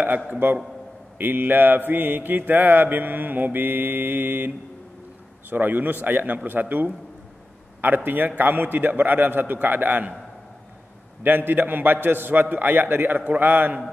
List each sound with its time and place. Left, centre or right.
0.4 s a man's voice: right
1.1 s mantra: right
5.5 s mantra: right
11.2 s mantra: right